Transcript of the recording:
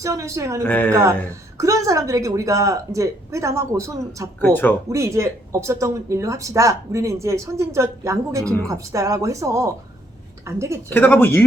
미션을 수행하는 국가 그런 사람들에게 우리가 이제 회담하고 손 잡고 그쵸. 우리 이제 없었던 일로 합시다. 우리는 이제 선진적 양국의 길로 갑시다라고 해서 안 되겠죠. 게다가 뭐.